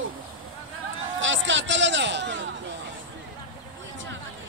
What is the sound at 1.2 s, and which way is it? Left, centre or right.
A man's voice, right.